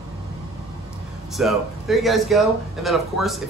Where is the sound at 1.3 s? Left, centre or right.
Centre.